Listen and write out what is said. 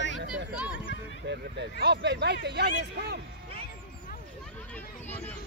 Auf, Ben, weiter, Janis, komm!